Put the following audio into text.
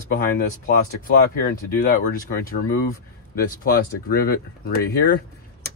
Behind this plastic flap here, and to do that, we're just going to remove this plastic rivet right here.